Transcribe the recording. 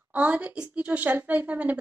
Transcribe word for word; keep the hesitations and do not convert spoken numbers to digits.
और इसकी जो शेल्फ लाइफ है मैंने।